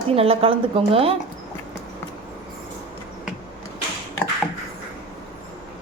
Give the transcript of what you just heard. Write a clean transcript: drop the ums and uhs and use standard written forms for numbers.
நல்லா கலந்துக்கோங்க.